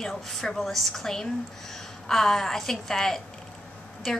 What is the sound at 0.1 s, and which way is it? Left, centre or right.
A woman's voice, centre.